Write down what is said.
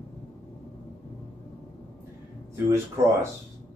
Through his cross,